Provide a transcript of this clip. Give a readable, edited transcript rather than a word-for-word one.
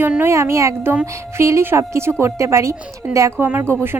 জন্যই আমি একদম ফ্রিলি সব কিছু করতে পারি। দেখো আমার গোপুসোনা।